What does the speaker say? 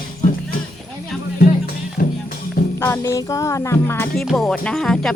ตอนนี้ก็นำมาที่โบสถ์นะคะ จะ